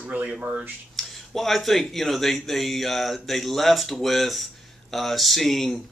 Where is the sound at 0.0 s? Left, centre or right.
Right.